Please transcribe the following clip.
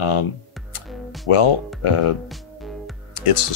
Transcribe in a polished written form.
It's the